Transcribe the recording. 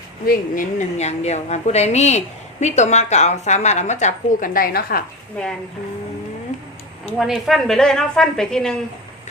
วิ่งเน้นหนึ่งอย่างเดียวค่ะ ผู้ใดมีตัวมากก็เอาสามารถเอามาจับคู่กันได้เนาะค่ะ แมน อืม วันนี้ฟันไปเลยเนาะฟันไปที่หนึ่ง